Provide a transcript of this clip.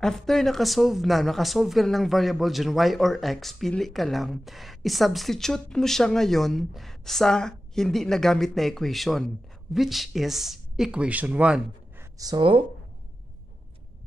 After nakasolve ka na ng variable dyan, y or x, pili ka lang, isubstitute mo siya ngayon sa hindi nagamit na equation, which is equation 1. So,